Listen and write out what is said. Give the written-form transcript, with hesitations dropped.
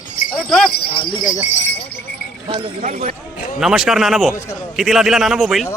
नमस्कार नाना भाऊ, कितीला दिला नाना भाऊ बैल?